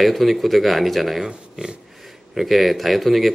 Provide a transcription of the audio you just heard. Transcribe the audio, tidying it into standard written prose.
다이어토닉 코드가 아니잖아요. 예. 이렇게 다이어토닉의